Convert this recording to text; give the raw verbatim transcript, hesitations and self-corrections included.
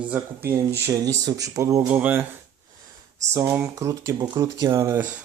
Zakupiłem dzisiaj listwy przypodłogowe. Są krótkie, bo krótkie, ale